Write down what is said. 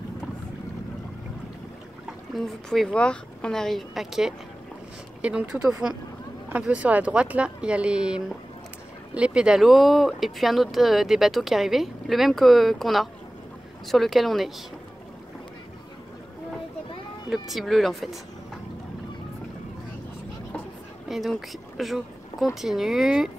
Donc vous pouvez voir, on arrive à quai. Et donc tout au fond, un peu sur la droite là, il y a les pédalos et puis un autre des bateaux qui est arrivé, le même qu'on a, sur lequel on est. Le petit bleu là en fait. Et donc je continue.